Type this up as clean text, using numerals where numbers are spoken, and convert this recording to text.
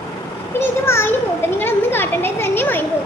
പിന്നെ ഇത് മായിന് പോട്ടെ, നിങ്ങളൊന്നും കാട്ടണ്ട, ഇത് തന്നെ മായിന് പോകും.